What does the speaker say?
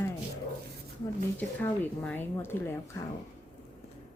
งวดนี้จะเข้าอีกไหมงวดที่แล้วเข้า